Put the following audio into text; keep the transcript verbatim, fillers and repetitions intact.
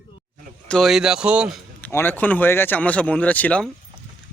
তো এই দেখো, অনেকক্ষণ হয়ে গেছে, আমরা সব বন্ধুরা ছিলাম।